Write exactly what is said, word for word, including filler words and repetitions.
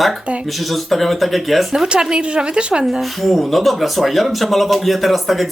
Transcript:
Tak? Tak. Myślisz, że zostawiamy tak, jak jest? No bo czarny i różowy też ładne. Fu, no dobra, słuchaj, ja bym przemalował je teraz tak, jak